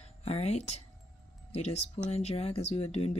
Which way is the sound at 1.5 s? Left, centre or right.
Left.